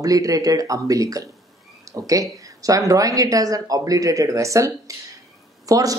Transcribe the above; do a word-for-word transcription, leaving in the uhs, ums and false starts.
Obliterated umbilical. Okay, so I'm drawing it as an obliterated vessel. For